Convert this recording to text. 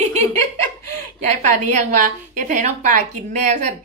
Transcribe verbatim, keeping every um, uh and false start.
ยายป่านี้ยังว่าเฮ็ดให้น้องปลากินแน่ซั่น